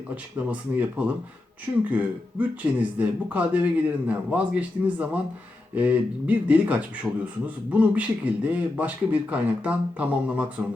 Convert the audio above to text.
Açıklamasını yapalım. Çünkü bütçenizde bu KDV gelirinden vazgeçtiğiniz zaman bir delik açmış oluyorsunuz. Bunu bir şekilde başka bir kaynaktan tamamlamak zorundasınız.